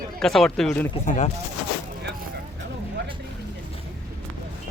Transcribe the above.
कसा वाटतो व्हिडिओ नक्की सांगा.